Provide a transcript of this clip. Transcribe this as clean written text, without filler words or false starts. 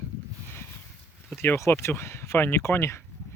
Тут є у хлопців файні коні.